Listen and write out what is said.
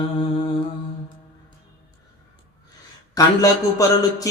కండ్లకు పొరలొచ్చి.